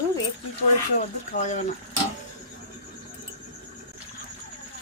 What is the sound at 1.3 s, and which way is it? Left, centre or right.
Speech, left.